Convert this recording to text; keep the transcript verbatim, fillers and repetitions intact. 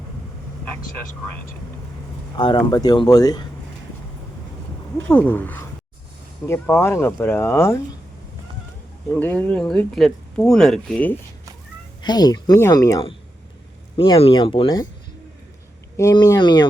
Access granted. ஆறு ஐம்பத்தி ஒம்பது. இங்கே பாருங்க. அப்புறம் எங்கள் எங்கள் வீட்டில் பூனை இருக்குது. ஹே மியா மியா மியா மியா பூனை, ஏ மியா மியா.